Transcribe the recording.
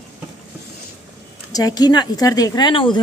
जैकी ना इधर देख रहा है ना उधर।